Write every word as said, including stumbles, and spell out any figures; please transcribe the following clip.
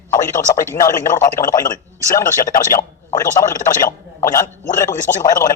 അവിടെ ഇരിക്കുന്ന സെപ്പറേറ്റ് ഇന്ന ആളുകൾ ഇന്നോട് പ്രാർത്ഥിക്കണമെന്ന് പറയുന്നത് ഇസ്ലാമിന്റെ ദൃഷ്ടിയാൽ തെറ്റാണ്, ശരിയാണോ? അവിടെ ഉസ്താദിന്റെ തെറ്റാണ്, ശരിയാണോ? അപ്പോൾ ഞാൻ കൂടുതലായിട്ടും ഡിസ്പോസ് ചെയ്ത് പറയുന്നത് പറഞ്ഞാൽ.